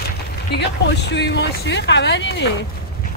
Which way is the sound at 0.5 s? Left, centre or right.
Left.